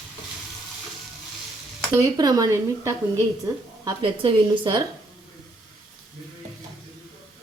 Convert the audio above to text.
चवीप्रमाणे मीठ टाकून घ्यायचं आपल्या चवीनुसार.